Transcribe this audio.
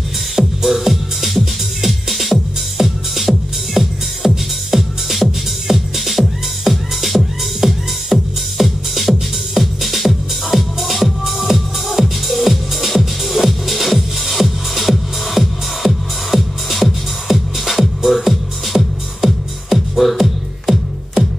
Work. Work.